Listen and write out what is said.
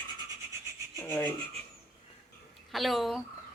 Hello.